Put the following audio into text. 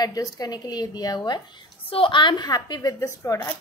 Adjust करने के लिए दिया हुआ है। So I am happy with this product.